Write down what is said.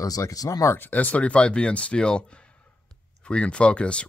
I was like, it's not marked. S35VN steel. If we can focus,